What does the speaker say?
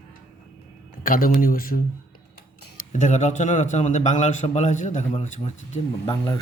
কাদম্বিনী বসু। দেখো রচনার মধ্যে বাংলা উৎসব বলা হয়েছিল। দেখো বাংলা উৎসব হচ্ছে যে বাংলা।